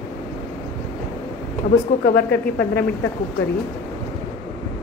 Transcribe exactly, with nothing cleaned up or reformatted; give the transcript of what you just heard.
अब उसको कवर करके पंद्रह मिनट तक कुक करिए।